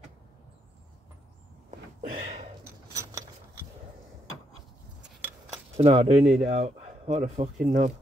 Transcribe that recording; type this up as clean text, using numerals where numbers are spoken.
So now I do need it out. What a fucking knob.